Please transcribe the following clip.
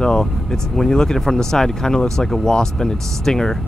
So when you look at it from the side, it kind of looks like a wasp and its stinger.